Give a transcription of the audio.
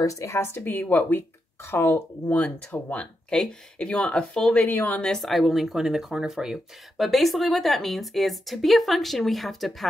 It has to be what we call one-to-one, okay? If you want a full video on this, I will link one in the corner for you. But basically what that means is to be a function, we have to pass